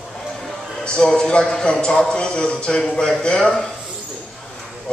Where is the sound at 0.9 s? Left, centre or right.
Centre.